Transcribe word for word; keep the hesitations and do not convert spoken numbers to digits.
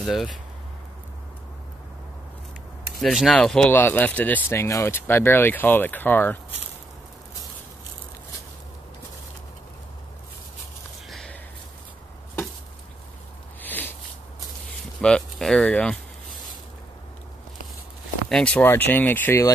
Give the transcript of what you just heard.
There's not a whole lot left of this thing though. It's, I barely call it a car. But there we go. Thanks for watching. Make sure you like.